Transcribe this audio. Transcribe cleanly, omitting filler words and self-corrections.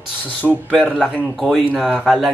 Sa super laking koi na akala